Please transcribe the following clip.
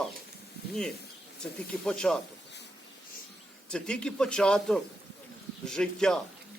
Ні, це тільки початок. Це тільки початок життя.